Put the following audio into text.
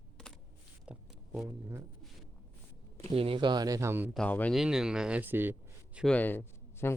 ตักปูนนะฮะ ทีนี้ก็ได้ทำต่อไปนิดนึงนะ FC ช่วยช่าง